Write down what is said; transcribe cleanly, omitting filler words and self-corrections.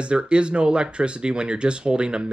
There is no electricity when you're just holding a